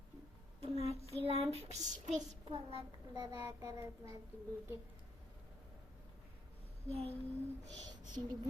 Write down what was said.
Bunlar kirlenmiş pis pis parlaklar arkadaşlar çünkü. Yay. Şimdi bu.